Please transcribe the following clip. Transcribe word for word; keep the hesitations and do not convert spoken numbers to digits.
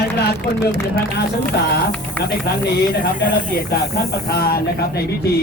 ลานคนเมืองผลิตภัณฑ์อาสงสาในครั้งนี้นะครับได้รับเกียรติจากท่านประธานนะครับในพิธี